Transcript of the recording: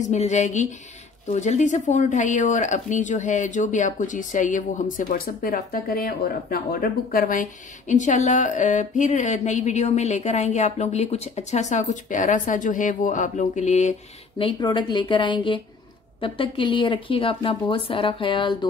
मिल जाएगी। तो जल्दी से फ़ोन उठाइए और अपनी जो है जो भी आपको चीज़ चाहिए वो हमसे व्हाट्सएप पे राब्ता करें और अपना ऑर्डर बुक करवाएं। इंशाल्लाह फिर नई वीडियो में लेकर आएंगे आप लोगों के लिए कुछ अच्छा सा, कुछ प्यारा सा जो है वो आप लोगों के लिए नई प्रोडक्ट लेकर आएंगे। तब तक के लिए रखिएगा अपना बहुत सारा ख्याल।